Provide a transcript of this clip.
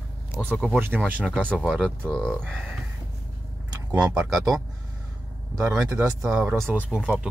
O să cobor și din mașină ca să vă arăt cum am parcat-o. Dar înainte de asta vreau să vă spun faptul.